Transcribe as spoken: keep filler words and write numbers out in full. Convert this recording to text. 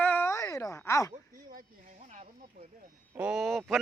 ยเนาะเอา โอ้เพิ่น